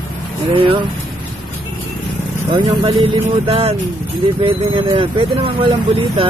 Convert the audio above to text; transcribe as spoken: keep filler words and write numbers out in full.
Ano nyo? Huwag niyong kalilimutan. Hindi pwedeng ano yan. Pwede naman walang bulita.